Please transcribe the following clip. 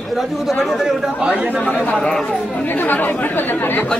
राजू को तो बढ़िया तरह उठा।